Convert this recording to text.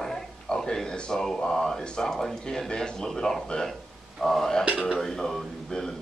Okay, and so it sounds like you can dance a little bit off that after, you know, you've been in